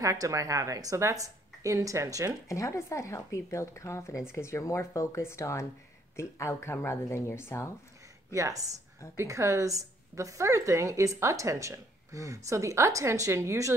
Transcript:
Impact am I having? So that's intention. And how does that help you build confidence? Because you're more focused on the outcome rather than yourself. Yes, because the third thing is attention. So the attention usually